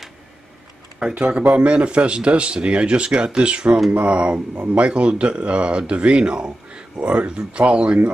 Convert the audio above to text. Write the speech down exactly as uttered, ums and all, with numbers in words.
I talk about Manifest Destiny. I just got this from uh, Michael D- uh, Davino, uh, following.